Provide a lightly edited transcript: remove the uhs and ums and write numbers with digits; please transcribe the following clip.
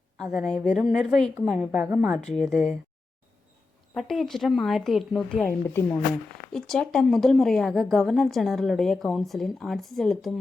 அதனை வெறும் நிர்வகிக்கும் அமைப்பாக மாற்றியது. பட்டயச் சட்டம் 1853. இச்சட்டம் முதல் முறையாக கவர்னர் ஜெனரலுடைய கவுன்சிலின் ஆட்சி செலுத்தும்.